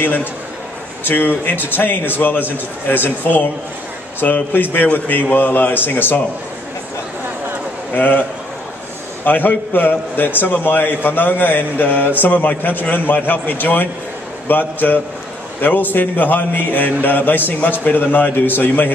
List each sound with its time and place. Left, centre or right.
0.0 s a man's voice: left
7.9 s a man's voice: left